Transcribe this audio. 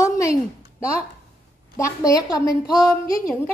Mình đó, đặc biệt là mình perm với những cái.